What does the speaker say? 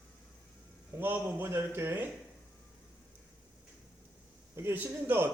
공압은 뭐냐, 이렇게 여기 실린더.